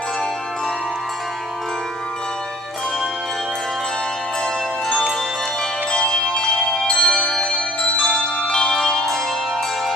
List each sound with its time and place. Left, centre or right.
5.9 s music: left
6.6 s bell: centre
7.0 s music: centre